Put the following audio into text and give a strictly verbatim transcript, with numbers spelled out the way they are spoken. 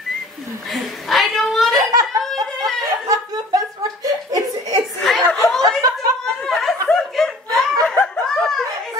I don't want to do this. The best part is, is I'm always the one who has to get wet. Why?